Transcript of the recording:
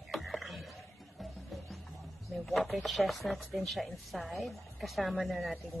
May water chestnuts din siya inside. Kasama na natin.